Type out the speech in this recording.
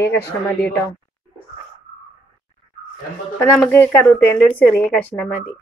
കഷ്ണം മതി കേട്ടോ. അപ്പം നമുക്ക് കറുത്തേന്റെ ഒരു ചെറിയ കഷ്ണം മതി.